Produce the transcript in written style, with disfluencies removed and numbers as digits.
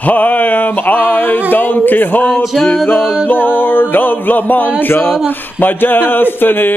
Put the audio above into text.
I am I, Don Quixote, the Lord of La Mancha. My destiny.